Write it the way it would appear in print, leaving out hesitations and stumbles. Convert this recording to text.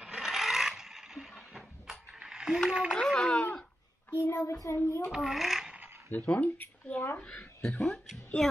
You know which one you are? This one? Yeah. This one? Yeah.